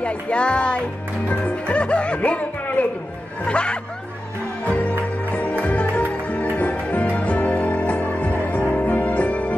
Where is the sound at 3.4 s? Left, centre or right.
Left.